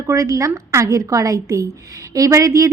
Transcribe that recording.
করে দিলাম আগের কড়াইতেই। এইবারে দিয়ে